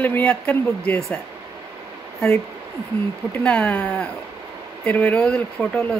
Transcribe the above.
మీ అక్కని బుక్ చేశా. అది పుట్టిన 20 రోజుల ఫోటోలు.